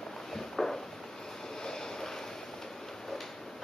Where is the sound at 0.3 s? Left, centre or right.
Centre.